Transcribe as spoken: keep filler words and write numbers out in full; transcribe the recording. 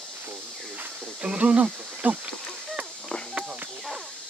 Tung tung tung tung.